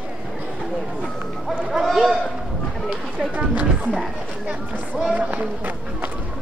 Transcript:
Emily, if you go down these steps and then just sit on that wall there.